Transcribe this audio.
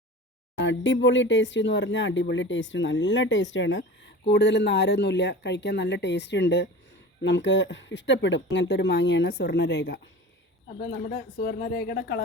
അടിപൊളി ടേസ്റ്റ് എന്ന് പറഞ്ഞാൽ അടിപൊളി ടേസ്റ്റ്, നല്ല ടേസ്റ്റാണ്. കൂടുതലും നാരൊന്നുമില്ല, കഴിക്കാൻ നല്ല ടേസ്റ്റ് ഉണ്ട്, നമുക്ക് ഇഷ്ടപ്പെടും. അങ്ങനത്തെ ഒരു മാങ്ങയാണ് സ്വർണ്ണരേഖ. അപ്പോൾ നമ്മുടെ സുവർണ്ണരേഖയുടെ കളർ.